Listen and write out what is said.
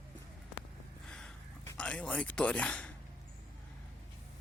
А Вілла Вікторія.